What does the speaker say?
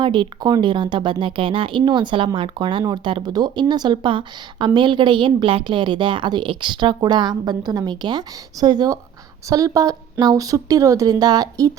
ಮಾಡಿ ಇಟ್ಕೊಂಡಿರೋಂಥ ಬದನೆಕಾಯಿನ ಇನ್ನೂ ಒಂದು ಸಲ ಮಾಡ್ಕೋಣ. ನೋಡ್ತಾ ಇರ್ಬೋದು, ಇನ್ನೂ ಸ್ವಲ್ಪ ಆ ಮೇಲ್ಗಡೆ ಏನು ಬ್ಲ್ಯಾಕ್ ಲೇಯರ್ ಇದೆ ಅದು ಎಕ್ಸ್ಟ್ರಾ ಕೂಡ ಬಂತು ನಮಗೆ. ಸೊ ಇದು ಸ್ವಲ್ಪ ನಾವು ಸುಟ್ಟಿರೋದ್ರಿಂದ ಈ.